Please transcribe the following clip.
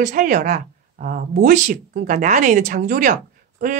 살려라. 무의식, 그러니까 내 안에 있는 창조력을.